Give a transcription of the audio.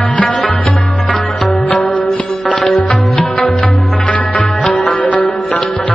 (no speech)